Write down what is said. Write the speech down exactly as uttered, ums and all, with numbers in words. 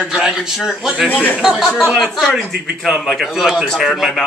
Dragon shirt. What do you want me to put my shirt on? Well, it's starting to become like I feel like there's hair in my mouth.